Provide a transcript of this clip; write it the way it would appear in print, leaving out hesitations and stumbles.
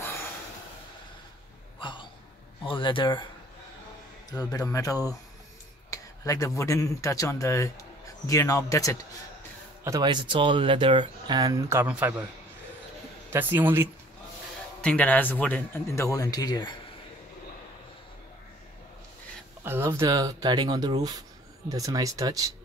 Wow, all leather, a little bit of metal. I like the wooden touch on the gear knob, that's it. Otherwise it's all leather and carbon fiber. That's the only thing that has wood in the whole interior. I love the padding on the roof. That's a nice touch.